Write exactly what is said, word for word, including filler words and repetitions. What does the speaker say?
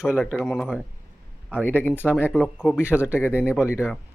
ছয় লাখ টাকা মনে হয়। আর এটা কিনছিলাম এক লক্ষ বিশ হাজার টাকা দিয়ে নেপালিটা।